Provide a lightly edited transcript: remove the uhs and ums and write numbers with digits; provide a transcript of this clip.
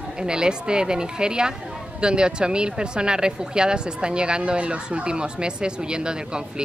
En el este de Nigeria, donde 8.000 personas refugiadas están llegando en los últimos meses huyendo del conflicto.